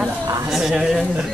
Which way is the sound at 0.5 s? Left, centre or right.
Centre.